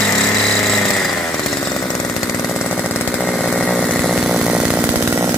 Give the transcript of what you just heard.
(no speech)